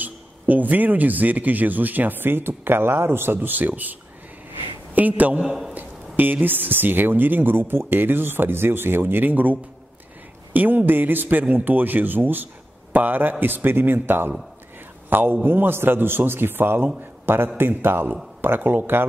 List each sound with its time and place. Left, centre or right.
0.0 s a man's voice: right
3.3 s a man's voice: right
4.9 s a man's voice: right
5.4 s a man's voice: centre
5.8 s a man's voice: right